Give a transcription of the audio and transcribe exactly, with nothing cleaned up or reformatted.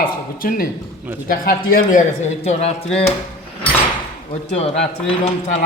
আছে, বুঝছেন নি? এটা খাটিয়া লইয়া গেছে। ওই তো রাত্রে, ওই তো রাত্রে এরকম তালা।